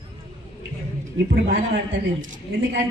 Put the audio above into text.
ఇప్పుడు బాధపడతలేరు. ఎందుకంటే.